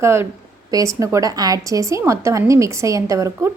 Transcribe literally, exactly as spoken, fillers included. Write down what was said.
పేస్ట్ను కూడా యాడ్ చేసి మొత్తం అన్నీ మిక్స్ అయ్యేంత వరకు.